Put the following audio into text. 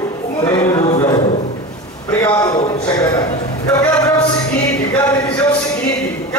Obrigado, secretário. Eu quero ver o seguinte, quero lhe dizer o seguinte.